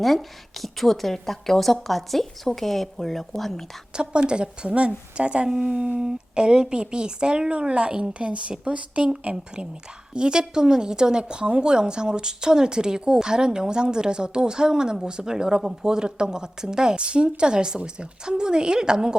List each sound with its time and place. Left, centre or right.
0.0 s a woman's voice: centre
3.9 s a woman's voice: right
5.5 s a woman's voice: centre; by 9.3 s right
10.2 s a woman's voice: right